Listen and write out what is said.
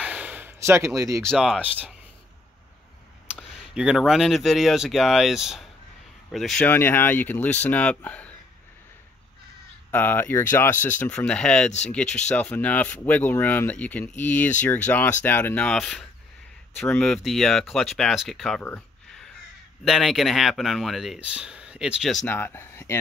Secondly, the exhaust. You're going to run into videos of guys where they're showing you how you can loosen up your exhaust system from the heads and get yourself enough wiggle room that you can ease your exhaust out enough to remove the clutch basket cover. That ain't going to happen on one of these. It's just not.